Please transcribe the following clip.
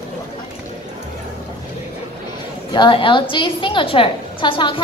由 LG Signature 悄悄看。